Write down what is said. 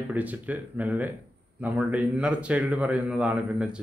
പിടിച്ചിട്ട് മെല്ലെ നമ്മളുടെ ഇന്നർ ചൈൽഡ് പറയുന്നതാണ് പിന്നെ.